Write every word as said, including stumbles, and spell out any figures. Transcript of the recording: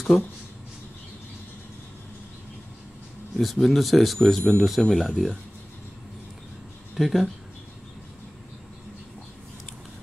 इसको इस बिंदु से, इसको इस बिंदु से मिला दिया, ठीक है।